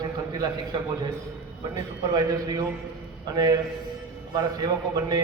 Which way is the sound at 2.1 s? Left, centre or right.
Right.